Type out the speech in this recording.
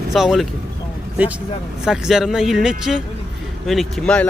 Assalomu alaykum. 8,5dan yil nechi? 12. Mayli.